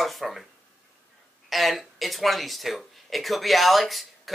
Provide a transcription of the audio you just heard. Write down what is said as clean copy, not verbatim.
From me. And it's one of these two. It could be Alex.